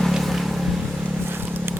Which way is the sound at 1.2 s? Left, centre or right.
Right.